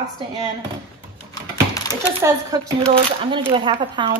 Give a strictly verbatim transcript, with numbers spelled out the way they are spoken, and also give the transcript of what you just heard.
Pasta in. It just says cooked noodles. I'm gonna do a half a pound.